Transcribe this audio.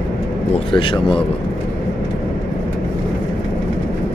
Muhteşem abi.